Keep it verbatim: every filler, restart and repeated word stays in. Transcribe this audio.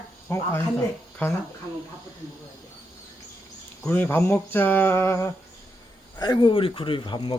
아, 어, 아니다. 갔네. 가네? 가, 가면 밥부터 먹어야 돼. 구름이 밥 먹자. 아이고, 우리 구름이 밥 먹.